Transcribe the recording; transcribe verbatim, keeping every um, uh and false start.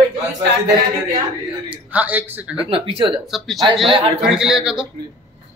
हाँ, एक सेकंड। रुकना, पीछे हो जाओ। सब पीछे। भाई, भाई, क्लियर कर दो।